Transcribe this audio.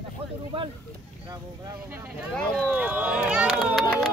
La foto grupal. Bravo, bravo, bravo.